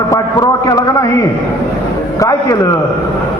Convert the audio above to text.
पाठपुरावा केला का नाही? काय केलं?